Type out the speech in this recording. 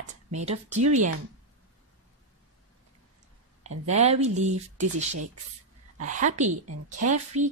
Made of durian. And there we leave Dizzyshakes, a happy and carefree